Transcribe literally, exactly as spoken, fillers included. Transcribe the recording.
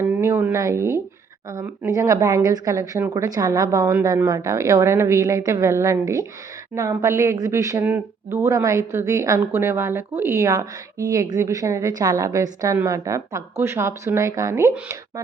అన్నీ ఉన్నాయి. నిజంగా బ్యాంగిల్స్ కలెక్షన్ కూడా చాలా బాగుందన్నమాట. ఎవరైనా వీలైతే వెళ్ళండి. నాంపల్లి ఎగ్జిబిషన్ దూరం అవుతుంది అనుకునే వాళ్ళకు ఈ ఈ ఎగ్జిబిషన్ అయితే చాలా బెస్ట్ అనమాట. తక్కువ షాప్స్ ఉన్నాయి కానీ.